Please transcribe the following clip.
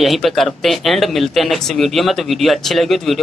यहीं पे करते हैं एंड, मिलते हैं नेक्स्ट वीडियो में। तो वीडियो अच्छी लगी तो वीडियो।